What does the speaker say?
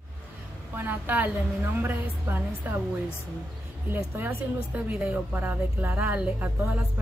Buenas tardes, mi nombre es Vanessa Wilson y le estoy haciendo este video para declararle a todas las